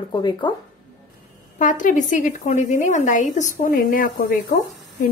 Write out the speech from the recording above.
ಮಾಡ್ಕೋಬೇಕು. ಪಾತ್ರೆ ಬಿಸಿಗಿಟ್ಕೊಂಡಿದ್ದೀನಿ. ಒಂದು 5 ಸ್ಪೂನ್ ಎಣ್ಣೆ ಹಾಕೋಬೇಕು.